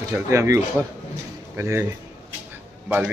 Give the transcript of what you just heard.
तो चलते हैं अभी ऊपर, पहले बाल।